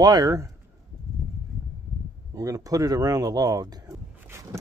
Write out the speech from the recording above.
Wire, we're going to put it around the log.